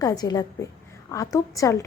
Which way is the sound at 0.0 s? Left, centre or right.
Centre.